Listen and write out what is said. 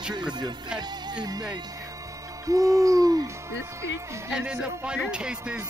Pretty good. That we make. Woo! And in the final cases.